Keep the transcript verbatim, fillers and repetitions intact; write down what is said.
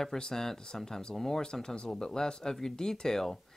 percent, sometimes a little more, sometimes a little bit less, of your detail.